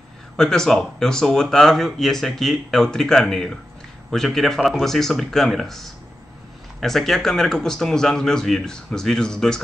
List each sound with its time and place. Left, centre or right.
0.4 s speech: centre